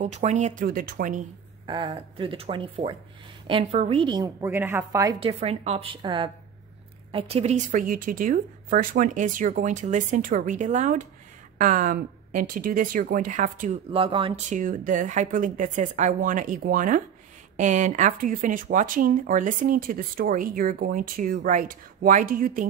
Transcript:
20th through the 24th. And for reading, we're going to have 5 different activities for you to do. First one is you're going to listen to a read aloud. And to do this, you're going to have to log on to the hyperlink that says I Want a Iguana. And after you finish watching or listening to the story, you're going to write, why do you think